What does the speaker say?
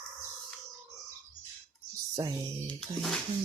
ใส่ไฟข้าง